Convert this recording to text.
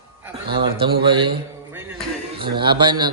આ ધમુભાઈ છે અને આ ભાઈના.